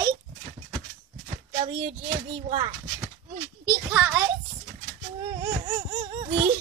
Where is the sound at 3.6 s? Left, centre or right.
Centre.